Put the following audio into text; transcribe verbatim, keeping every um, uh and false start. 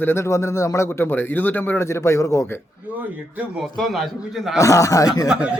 എന്നിട്ട് വന്നിരുന്ന് നമ്മളെ കുറ്റം പറയും. ഇരുന്നൂറ്റമ്പത് രൂപയുടെ ചെരുപ്പാ ഇവർക്കൊക്കെ. അയ്യോ, ഇട്ട് മൊത്തം നശിപ്പിച്ച്.